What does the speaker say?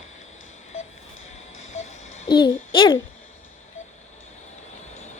2, 1.